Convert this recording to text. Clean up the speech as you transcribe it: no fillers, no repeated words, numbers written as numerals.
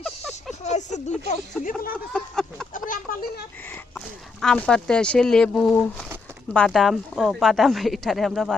আম পাড়তে এসে লেবু, বাদাম, ও বাদাম এটারে আমরা।